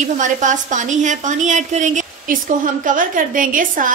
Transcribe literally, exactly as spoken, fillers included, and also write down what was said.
हमारे पास पानी है, पानी ऐड करेंगे। इसको हम कवर कर देंगे। साथ।